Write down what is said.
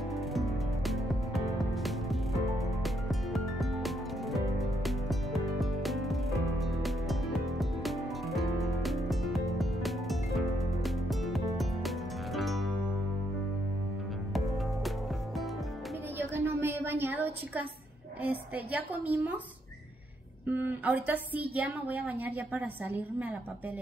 Miren, yo que no me he bañado, chicas. Ya comimos. Ahorita sí ya me voy a bañar ya para salirme a la papelería.